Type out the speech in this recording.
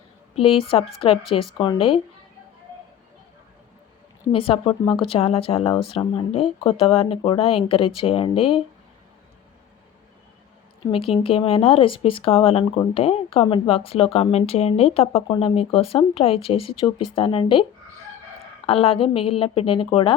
Please subscribe చేసుకోండి. మీ support మాకు చాలా చాలా అవసరం అండి. కొత్త వారిని కూడా ఎంకరేజ్ చేయండి. మీకు ఇంకేమైనా రెసిపీస్ కావాలనుకుంటే కామెంట్ బాక్స్లో కామెంట్ చేయండి. తప్పకుండా మీకోసం ట్రై చేసి చూపిస్తానండి. అలాగే మిగిలిన పిండిని కూడా.